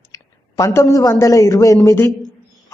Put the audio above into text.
1928.